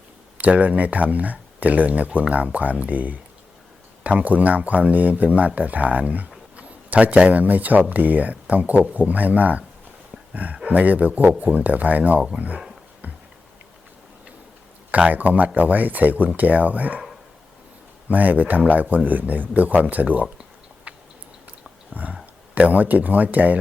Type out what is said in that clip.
เจริญในธรรมนะเจริญในคุณงามความดี ทำคุณงามความดีเป็นมาตรฐาน ถ้าใจมันไม่ชอบดีต้องควบคุมให้มาก ไม่ใช่ไปควบคุมแต่ภายนอกนะ กายก็มัดเอาไว้ใส่กุญแจเอาไว้ ไม่ให้ไปทำลายคนอื่นด้วยความสะดวก แต่หัวจิตหัวใจ